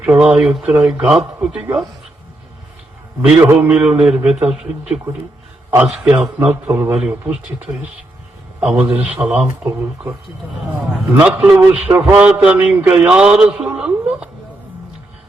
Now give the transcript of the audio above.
চড়াই উতরাই, ঘাত প্রতিঘাত, বিরহ মিলনের ব্যথা সহ্য করি আজকে আপনার দরবারে উপস্থিত হয়েছি। আমাদের সালাম কবুল কর। নাতলুবু শাফাআতা মিনকা ইয়া রাসূলুল্লাহ।